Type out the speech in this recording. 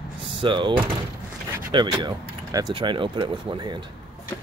So there we go. I have to try and open it with one hand.